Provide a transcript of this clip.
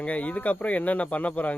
இதுக்கப்புறம் என்னென்ன பண்ண போறாங்க.